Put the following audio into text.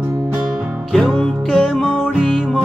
Que aunque morimos.